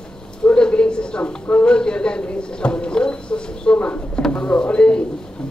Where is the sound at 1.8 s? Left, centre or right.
Left.